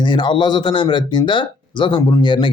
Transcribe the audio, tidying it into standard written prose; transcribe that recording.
Yani Allah zaten emrettiğinde zaten bunun yerine.